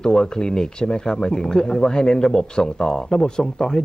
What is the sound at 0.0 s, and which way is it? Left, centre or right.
Speech, left.